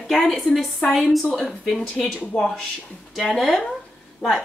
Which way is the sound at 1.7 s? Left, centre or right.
Centre.